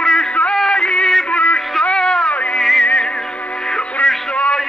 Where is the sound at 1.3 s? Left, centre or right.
Left.